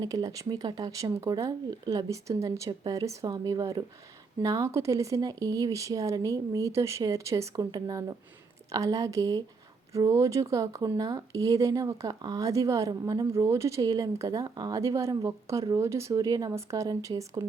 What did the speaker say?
మనకి లక్ష్మీ కటాక్షం కూడా లభిస్తుందని చెప్పారు స్వామివారు. నాకు తెలిసిన ఈ విషయాలని మీతో షేర్ చేసుకుంటున్నాను. అలాగే రోజు కాకుండా ఏదైనా ఒక ఆదివారం, మనం రోజు చేయలేం కదా, ఆదివారం ఒక్కరోజు సూర్య నమస్కారం చేసుకున్న.